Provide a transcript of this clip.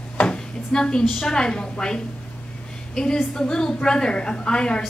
It's nothing shut-eye won't wipe. It is the little brother of IR.